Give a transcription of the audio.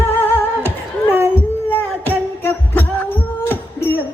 นั้นเลิกกันกับเขา เรื่อง